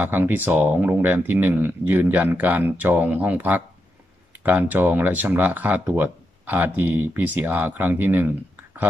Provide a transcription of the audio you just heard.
ครั้งที่ 2 โรงแรมที่ 1 ยืนยันการจองห้องพัก การจองและชำระค่าตรวจ RT-PCR ครั้งที่ 1 ค่า